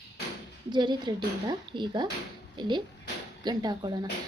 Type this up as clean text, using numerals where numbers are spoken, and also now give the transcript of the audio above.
ಜರಿ ಥ್ರೆಡ್ಡಿಂದ ಈಗ ಇಲ್ಲಿ ಗಂಟು ಹಾಕೊಳ್ಳೋಣ.